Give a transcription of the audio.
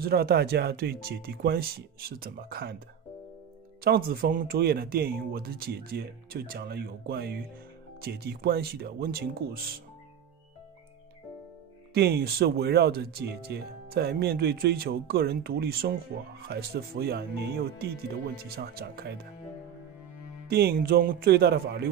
不知道大家对姐弟关系是怎么看的？张子枫主演的电影《我的姐姐》就讲了有关于姐弟关系的温情故事。电影是围绕着姐姐在面对追求个人独立生活还是抚养年幼弟弟的问题上展开的。电影中最大的法律。